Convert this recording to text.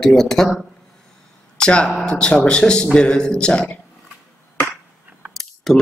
অর্থাৎ 4, সর্বশেষ বের হয়েছে 4।